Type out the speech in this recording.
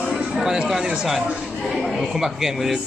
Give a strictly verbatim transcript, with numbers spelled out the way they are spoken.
Come on, let's go on the other side. And we'll come back again with a